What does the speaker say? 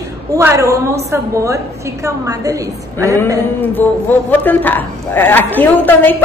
O aroma, o sabor, fica uma delícia. Vale a pena. Vou tentar. Aqui eu também.